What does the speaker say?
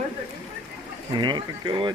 Ну, какого.